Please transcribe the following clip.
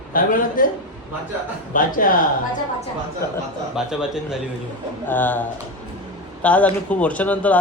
काय म्हणत ते? बाचा. बाचा बाचा बाचन झाली पाहिजे. हा. तर आज आम्ही खूप वर्षानंतर.